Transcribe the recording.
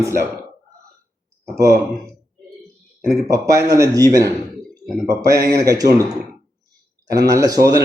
മനസ്സിലാവും. അപ്പോൾ എനിക്ക് പപ്പായ എന്ന് പറഞ്ഞ ജീവനാണ്. കാരണം പപ്പായ ഇങ്ങനെ കഴിച്ചുകൊണ്ട് നിൽക്കും. കാരണം നല്ല ശോധന.